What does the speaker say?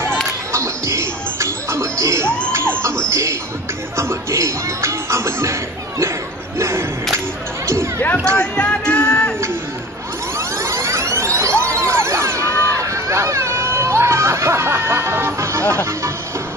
I'm a geek, I'm a geek, I'm a geek, I'm a geek, I'm a nerd, nerd, nerd. Geek, Yeah, Mariana!